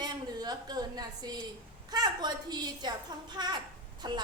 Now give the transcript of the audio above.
งเหลือเกินน่ะสิข้ากลัวทีจะพลั้งพลาดถล